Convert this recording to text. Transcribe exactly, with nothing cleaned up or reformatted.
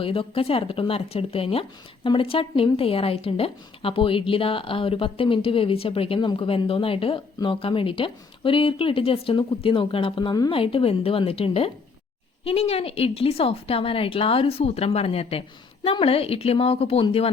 ഇതൊക്കെ ചേർത്തിട്ടൊന്ന് അരച്ചെടുത്ത് കഴിഞ്ഞാൽ നമ്മുടെ ചട്നിയും തയ്യാറായിട്ടുണ്ട്. അപ്പോൾ ഇഡ്ഡലി ദാ ഒരു പത്ത് മിനിറ്റ് വേവിച്ചപ്പോഴേക്കും നമുക്ക് വെന്തോന്നായിട്ട് നോക്കാൻ വേണ്ടിയിട്ട് ഒരു ഈർക്കിളിട്ട് ജസ്റ്റ് ഒന്ന് കുത്തി നോക്കുകയാണ്. അപ്പോൾ നന്നായിട്ട് വെന്ത് വന്നിട്ടുണ്ട്. ഇനി ഞാൻ ഇഡ്ഡലി സോഫ്റ്റ് ആവാനായിട്ടുള്ള ആ ഒരു സൂത്രം പറഞ്ഞിട്ടെ. നമ്മൾ ഇഡ്ഡലി മാവൊക്കെ പൊന്തി.